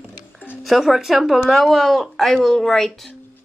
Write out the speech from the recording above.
So for example, now I will write.